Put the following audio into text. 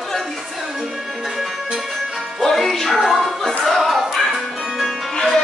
Tradição, Lisboa do passado.